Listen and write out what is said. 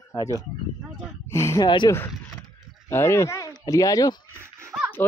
आ जाओ, आ जाओ, अरे अली आ जाओ।